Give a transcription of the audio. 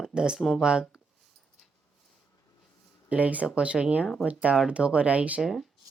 10મો ભાગ લઈ શકો છો અહીંયા, વત્તા અડધો કરાઈ છે.